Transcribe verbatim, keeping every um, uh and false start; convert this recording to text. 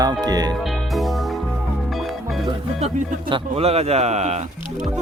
다음 기회에. 자, 올라가자.